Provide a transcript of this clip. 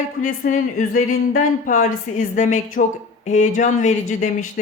Kulesi'nin üzerinden Paris'i izlemek çok heyecan verici demişti.